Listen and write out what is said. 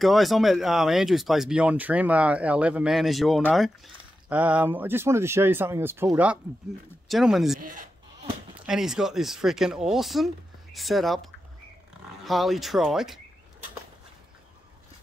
Guys, I'm at Andrew's place, Beyond Trim, our leather man, as you all know. I just wanted to show you something that's pulled up. Gentleman's, and he's got this freaking awesome setup Harley trike.